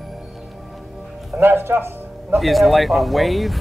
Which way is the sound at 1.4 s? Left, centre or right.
Right.